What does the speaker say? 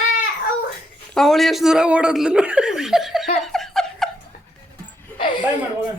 ಅವಳು ಎಷ್ಟು ದೂರ ಓಡೋದ್ಲು ನೋಡಿ. ಬಾಯ್ ಮಾಡು, ಹೋಗೋಣ.